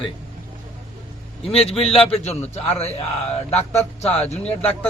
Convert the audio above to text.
Image build আপের জন্য। আর doctor, junior doctor.